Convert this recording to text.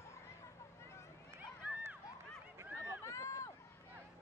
Help him out!